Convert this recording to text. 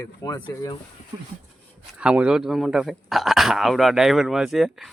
કોણ છે એમ. હા, હું જોઉં તમે મોટા ભાઈ, આવડા ડ્રાઈવરમાં છે.